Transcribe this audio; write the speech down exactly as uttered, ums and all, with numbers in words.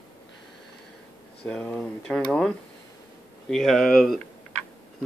So let me turn it on. We have